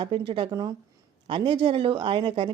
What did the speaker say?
స్థాపించుటకును అన్యజనులు ఆయన.